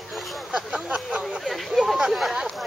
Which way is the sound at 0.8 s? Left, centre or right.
Right.